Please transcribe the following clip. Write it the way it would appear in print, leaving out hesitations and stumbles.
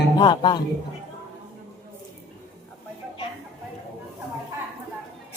ป้าป้า